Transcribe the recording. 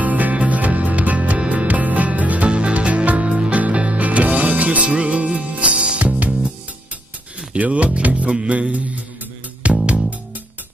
Darkness rules, you're looking for me.